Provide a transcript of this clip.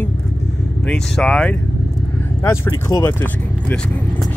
On each side. That's pretty cool about this.